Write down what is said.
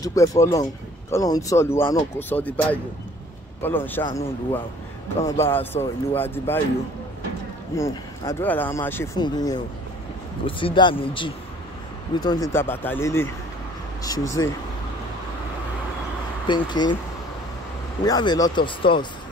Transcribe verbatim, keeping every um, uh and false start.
Dúpẹ́ fọlọ́run, kọ́lọ́run sọ ìlú wa náà kó sọ di báyìí o, kọ́lọ́run ṣàánú ìlú wa o, kọ́lọ́run bá wa sọ ìlú wa di báyìí o. Àdúrà làwọn máa ṣe fún ìlú yẹn o, kò sí dà méjì. Bí tó ń ti ta bàtà lélẹ̀, shoes, pinkin. We have a lot of stores.